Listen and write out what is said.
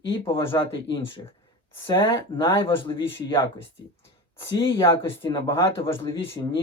і поважати інших. Це найважливіші якості. Ці якості набагато важливіші, ніж